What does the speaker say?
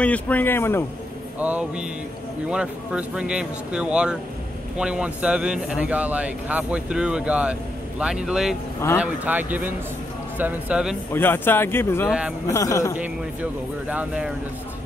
Your spring game or no? We won our first spring game versus Clearwater, 21-7, and it got like halfway through, it got lightning delayed, and then we tied Gibbons 7-7. Oh, y'all tied Gibbons, huh? Yeah, and we missed the game-winning field goal. We were down there and just.